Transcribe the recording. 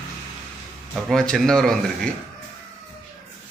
அப்புறமா சின்னவர் வந்திருக்கு.